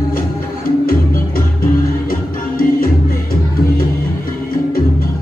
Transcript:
Gunung mana yang paling tinggi? Gunung.